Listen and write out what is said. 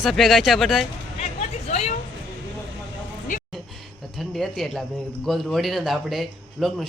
ભેગા છે બધા. તો ઠંડી હતી એટલે આપણે ગોદડું ઓઢીને જ આપણે બ્લોગનું.